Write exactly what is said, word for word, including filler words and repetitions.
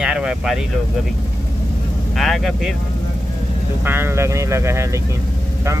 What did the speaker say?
यार व्यापारी लोग अभी आएगा फिर दुकान लगने लगा है, लेकिन कम।